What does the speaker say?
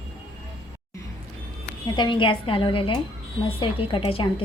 आता मी गॅस घालवलेला आहे. मस्तपैकी कटाची आमटी.